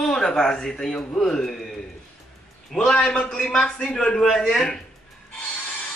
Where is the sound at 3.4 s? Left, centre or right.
Centre.